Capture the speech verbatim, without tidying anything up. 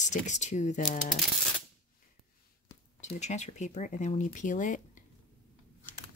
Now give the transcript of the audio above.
Sticks to the to the transfer paper, and then when you peel it,